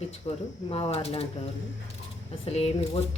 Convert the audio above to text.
పట్టించుకోరు. మా వారు లాంటి వాళ్ళు అసలు ఏమి.